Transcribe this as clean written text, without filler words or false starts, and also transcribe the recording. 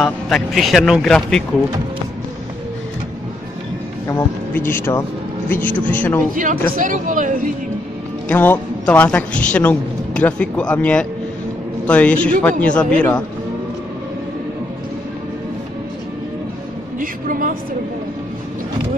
Tak příšernou grafiku. Kamo, vidíš to? Vidíš tu příšernou grafiku? Seru, vole, vidím. Kamo, to má tak příšernou grafiku a mě to ještě špatně zabírá. Když pro master, vole.